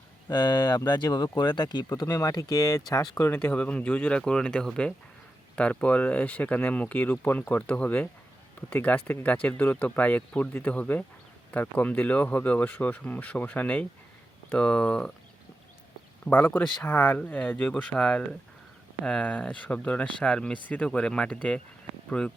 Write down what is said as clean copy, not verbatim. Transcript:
আমরা যেভাবে করে থাকি, প্রথমে মাটিকে চাষ করে নিতে হবে এবং জোড়া করে নিতে হবে। তারপর সেখানে মুখি রোপণ করতে হবে। প্রতি গাছ থেকে গাছের দূরত্ব প্রায় 1 ফুট দিতে হবে, তার কম দিলেও হবে অবশ্য, সমস্যা নেই। তো ভালো করে সার, জৈব সার, সব ধরনের সার মিশ্রিত করে মাটিতে প্রয়োগ।